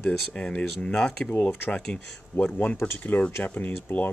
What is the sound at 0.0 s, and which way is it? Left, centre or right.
Speech, left.